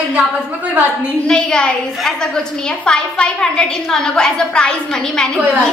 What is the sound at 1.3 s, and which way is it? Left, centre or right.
A woman's voice, centre.